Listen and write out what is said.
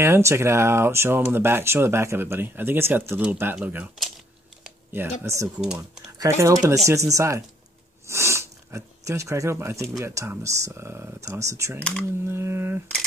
And check it out. Show them on the back. Show the back of it, buddy. I think it's got the little bat logo. Yeah, yep. That's the cool one. Crack it open. Let's see what's inside. Guys, crack it open. I think we got Thomas the Train in there.